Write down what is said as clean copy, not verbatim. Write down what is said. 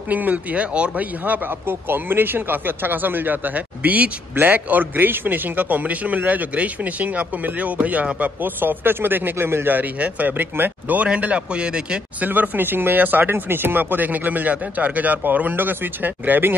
Opening मिलती है। और भाई यहाँ पे आपको कॉम्बिनेशन काफी अच्छा खासा मिल जाता है, बीच ब्लैक और ग्रेइश फिनिशिंग का कॉम्बिनेशन मिल रहा है। जो ग्रेइश फिनिशिंग आपको मिल रही है वो भाई यहाँ पे आपको सॉफ्ट टच में देखने के लिए मिल जा रही है फैब्रिक में। डोर हैंडल आपको ये देखिए सिल्वर फिनिशिंग में या साटिन फिनिशिंग में आपको देखने के लिए मिल जाते हैं। 4 के 4 पावर विंडो के स्विच है, ग्रैबिंग।